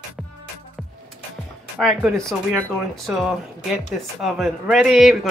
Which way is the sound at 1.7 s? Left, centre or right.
Centre.